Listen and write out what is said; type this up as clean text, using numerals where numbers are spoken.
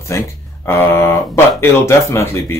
think. But it'll definitely be